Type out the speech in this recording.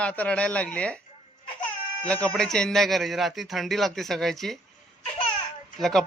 आता रडायला लागली आहे. तिला कपडे चेंज नाही करायचे, रात्री थंडी लागते सकाळची. तिला.